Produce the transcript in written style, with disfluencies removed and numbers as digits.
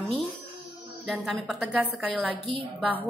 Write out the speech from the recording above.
Dan kami pertegas sekali lagi bahwa